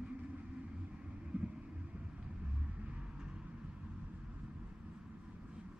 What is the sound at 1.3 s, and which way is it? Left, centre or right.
Vehicle, right.